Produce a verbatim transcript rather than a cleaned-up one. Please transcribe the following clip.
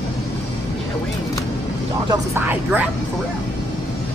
Yeah, we ain't, all jokes aside, you're happy for real.